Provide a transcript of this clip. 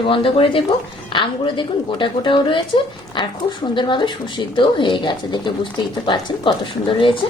বন্ধ করে দেব। আমগুলো দেখুন গোটা গোটাও রয়েছে আর খুব সুন্দরভাবে সুসিদ্ধও হয়ে গেছে। দেখে বুঝতেই তো পারছেন কত সুন্দর হয়েছে।